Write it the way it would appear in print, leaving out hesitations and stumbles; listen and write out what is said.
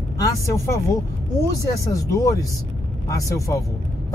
a seu favor. Use essas dores a seu favor.